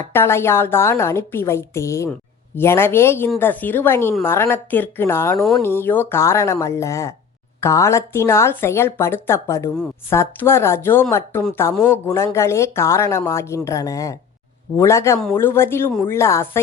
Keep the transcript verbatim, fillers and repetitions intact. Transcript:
கட்டளையால்தான் அனுப்பி வைத்தேன். எனவே இந்த சிறுவனின் மரணத்திற்கு நானோ நீயோ காரணமல்ல. காலத்தினால் செயல்படுத்தப்படும் சத்வ ரஜோ மற்றும் தமோ குணங்களே காரணமாகின்றன. உலகம் முழுவதிலும் உள்ள அசை.